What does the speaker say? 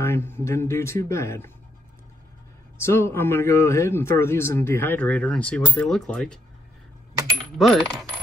Didn't do too bad. So I'm going to go ahead and throw these in the dehydrator and see what they look like. But